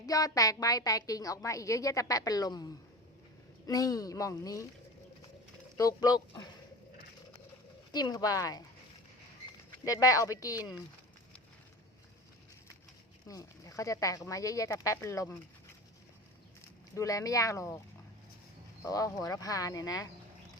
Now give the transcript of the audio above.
ยอดแตกใบแตกกิ่งออกมาอีกเยอะแยะแต่แปะเป็นลม นี่หม่องนี้ ปลุกปลุก จิ้มเข้าไป เด็ดใบออกไปกิน นี่เดี๋ยวเขาจะแตกออกมาเยอะแยะแต่แปะเป็นลม ดูแลไม่ยากหรอก เพราะว่าโหระพาเนี่ยนะ